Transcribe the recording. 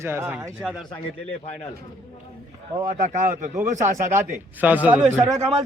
80,000 सांगितलेले फायनल. हो, आता काय होतं, दोघं सहा सहा दाते. सहा सहा दाते. चालू आहे सर्व कामाला.